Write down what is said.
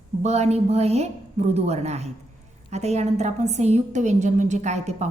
ब आणि भ हे मृदुवर्ण आहेत. आता यानंतर आपण संयुक्त व्यंजन म्हणजे काय ते पाहू.